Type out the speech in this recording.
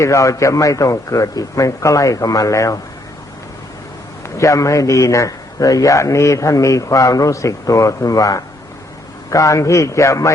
เราจะไม่ต้องเกิดอีกมันใกล้เข้ามาแล้ว จำให้ดีนะระยะนี้ท่านมีความรู้สึกตัวท่านว่าการที่จะไม่